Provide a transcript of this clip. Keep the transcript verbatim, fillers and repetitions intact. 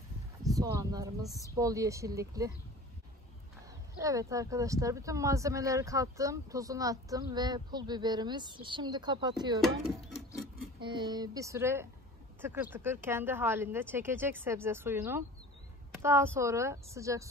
Soğanlarımız bol yeşillikli. Evet arkadaşlar, bütün malzemeleri kattım, tuzunu attım ve pul biberimiz. Şimdi kapatıyorum. Ee, bir süre tıkır tıkır kendi halinde çekecek sebze suyunu. Daha sonra sıcak